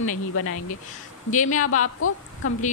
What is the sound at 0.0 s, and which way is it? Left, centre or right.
Speech, left.